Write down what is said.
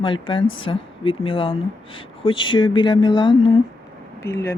Мальпенса від Мілану. Хоч біля Мілану, біля